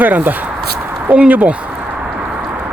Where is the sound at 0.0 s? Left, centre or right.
Right.